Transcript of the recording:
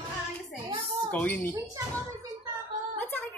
Ayos eh. Ikaw yun eh. Ba't sa akin?